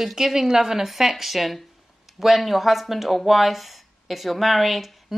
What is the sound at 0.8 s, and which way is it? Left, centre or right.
Speech, centre.